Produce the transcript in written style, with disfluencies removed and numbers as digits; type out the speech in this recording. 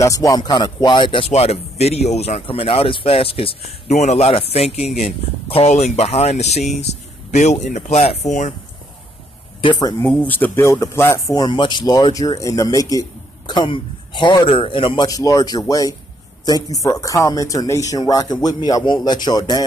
That's why I'm kind of quiet. That's why the videos aren't coming out as fast, because doing a lot of thinking and calling behind the scenes, building the platform, different moves to build the platform much larger and to make it come harder in a much larger way. Thank you for Commenter Nation rocking with me. I won't let y'all down.